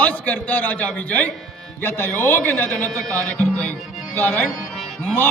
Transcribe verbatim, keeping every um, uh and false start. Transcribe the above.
करता राजा विजय या योग्य न्यायदानाचं कार्य करतोय, कारण.